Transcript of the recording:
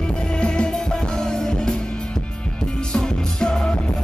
Die soms.